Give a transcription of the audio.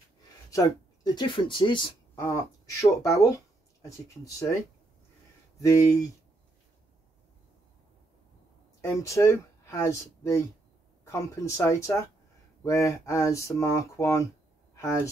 So the differences are short barrel, as you can see. The M2 has the compensator, whereas the Mark 1 has